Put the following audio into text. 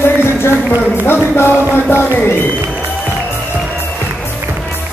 Ladies and gentlemen, Navita Mahtani.